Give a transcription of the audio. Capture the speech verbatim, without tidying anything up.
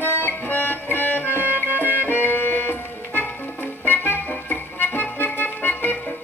(no speech)